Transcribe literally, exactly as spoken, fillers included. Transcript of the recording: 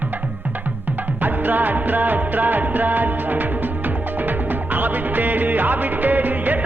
அட்ரா அட்ரா அட்ரா அட்ரா அட்ரா. ஆபிட்டேடு ஆபிட்டேடு.